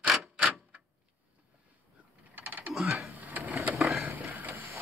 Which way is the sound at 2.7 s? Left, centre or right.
Centre.